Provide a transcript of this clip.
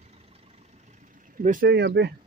वैसे यहाँ पे।